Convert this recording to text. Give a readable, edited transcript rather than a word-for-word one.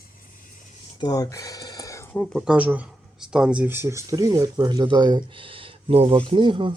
Так, ну, покажу стан зі всіх сторін, як виглядає нова книга.